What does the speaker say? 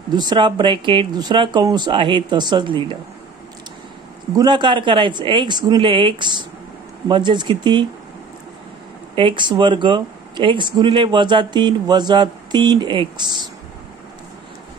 दुसरा ब्रॅकेट, दुसरा कंस आहे तसंच लिहिलं. गुणाकार करायचं, एक्स गुणिले एक्स म्हणजेच किती? एक्स वर्ग. एक्स गुणिले वजा 3 वजा 3 एक्स.